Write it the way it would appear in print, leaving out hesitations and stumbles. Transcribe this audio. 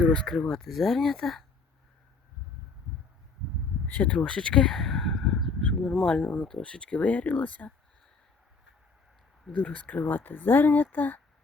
Розкривати зернята. Ще трошечки, щоб нормально воно трошечки вигрілося. Буду розкривати зернята.